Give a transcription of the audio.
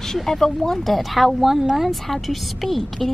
You ever wondered how one learns how to speak? It